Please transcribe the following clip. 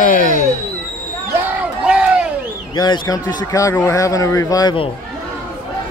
Yahweh! You guys come to Chicago. We're having a revival.